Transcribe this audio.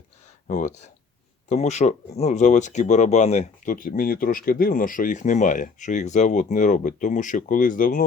От. Тому що, ну, заводські барабани, тут мені трошки дивно, що їх немає, що їх завод не робить. Тому що колись давно.